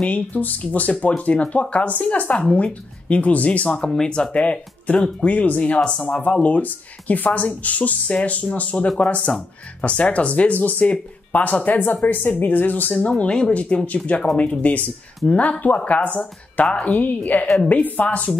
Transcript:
Que você pode ter na tua casa sem gastar muito, inclusive são acabamentos até tranquilos em relação a valores, que fazem sucesso na sua decoração, tá certo? Às vezes você passa até desapercebido, às vezes você não lembra de ter um tipo de acabamento desse na tua casa, tá? E é bem fácil,